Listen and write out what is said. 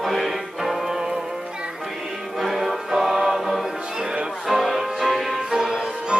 We will follow the steps of Jesus.